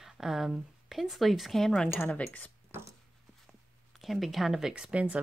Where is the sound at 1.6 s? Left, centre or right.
Centre.